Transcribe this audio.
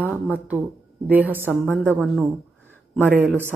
ಮತ್ತು ದೇಹ ಸಂಬಂಧವನ್ನು ಮರೆಯಲು.